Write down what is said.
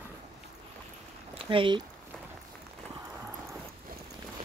Hej.